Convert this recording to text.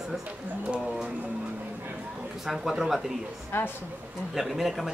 Con que usaban cuatro baterías. Ah, sí. La primera cámara.